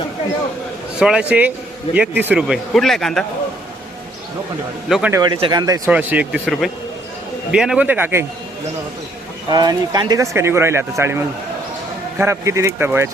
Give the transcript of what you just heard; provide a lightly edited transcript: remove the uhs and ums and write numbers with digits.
1631 रुपये. कुठला आहे कांदा? लोखंडेवाडीचा कांदा आहे, 1631 रुपये. बियाणं कोणते काका? आणि कांदे कसं काय निघू राहिले आता चाळीमधून? खराब किती निघता भाऊ?